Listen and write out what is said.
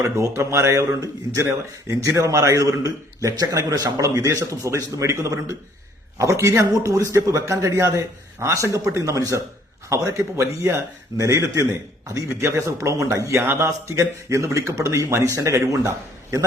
ഡോക്ടർമാരായവരുണ്ട്, എഞ്ചിനീയർമാരായവരുണ്ട്, ലക്ഷക്കണക്കിന് ശമ്പളം വിദേശത്തും സ്വദേശത്തും മേടിക്കുന്നവരുണ്ട്. അവർക്ക് ഇനി അങ്ങോട്ട് ഒരു സ്റ്റെപ്പ് വെക്കാൻ കഴിയാതെ ആശങ്കപ്പെട്ട് നിന്ന മനുഷ്യർ അവരൊക്കെ ഇപ്പൊ വലിയ നിലയിലെത്തിയെന്നേ. അത് ഈ വിദ്യാഭ്യാസ വിപ്ലവം കൊണ്ടാ, ഈ യാഥാസ്ഥികൻ എന്ന് വിളിക്കപ്പെടുന്ന ഈ മനുഷ്യന്റെ കഴിവുകൊണ്ടാ. എന്നാൽ